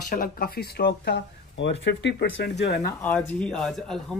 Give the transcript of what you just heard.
माशाल्लाह काफ़ी स्टॉक था और 50% जो है ना आज ही आज।